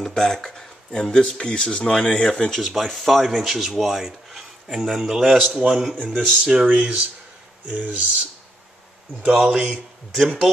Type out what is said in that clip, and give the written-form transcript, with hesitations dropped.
The back. And this piece is 9.5 inches by 5 inches wide. And then the last one in this series is Dolly Dimple.